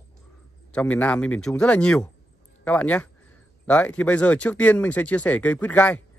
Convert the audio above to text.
Trong miền Nam với miền Trung rất là nhiều các bạn nhé. Đấy, thì bây giờ trước tiên mình sẽ chia sẻ cây quýt gai.